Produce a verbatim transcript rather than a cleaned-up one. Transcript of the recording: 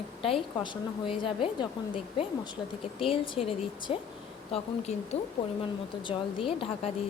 অনেকটাই কষানো হয়ে যাবে। যখন দেখবে মশলা থেকে তেল ছেড়ে দিচ্ছে, তখন কিন্তু পরিমাণ মতো জল দিয়ে ঢাকা দিয়ে।